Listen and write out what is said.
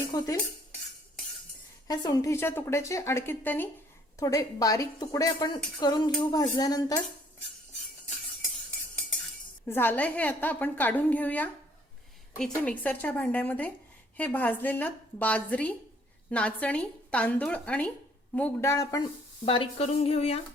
होतील. ह्या सुंठीच्या तुकड्याचे अडकीत त्यांनी थोडे बारीक तुकडे आपण करून घेऊ भाजल्यानंतर. झालंय हे, आता आपण काढून घेऊया. इथे मिक्सरच्या भांड्यामध्ये हे भाजलेलं बाजरी, नाचणी, तांदूळ आणि मूग डाळ आपण बारीक करून घेऊया.